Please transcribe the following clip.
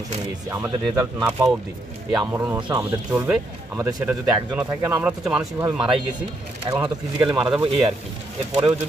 গেছি। আমাদের রেজাল্ট না পাওয়া অবধি এই আমরণ অনশন আমাদের চলবে। আমাদের সেটা যদি একজনও থাকে, কারণ আমরা তো হচ্ছে মানসিকভাবে মারাই গেছি, এখন হয়তো ফিজিক্যালি মারা যাবো এই আর কি। এরপরেও যদি।